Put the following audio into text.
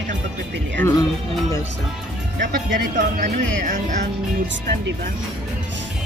Kang pagpipilian. Ayan guys. Oh. Dapat ganito ang ano eh, ang mood stand, di ba?